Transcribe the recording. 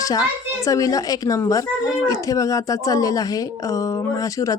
चवीला एक नंबर. इथे बघा, आता चाललेलं आहे महाशिवरात्र.